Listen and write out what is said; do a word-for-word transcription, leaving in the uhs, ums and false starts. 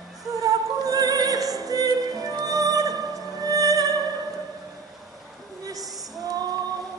Fra questi pianti mi.